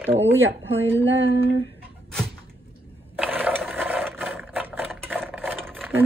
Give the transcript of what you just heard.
倒入去啦。跟